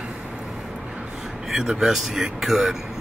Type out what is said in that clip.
You did the best you could.